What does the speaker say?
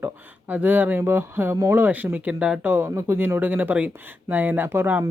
അത് അറിയുമ്പോൾ മോള് വിഷമിക്കണ്ട കേട്ടോ എന്ന് കുഞ്ഞിനോട് ഇങ്ങനെ പറയും നയന. അപ്പോൾ.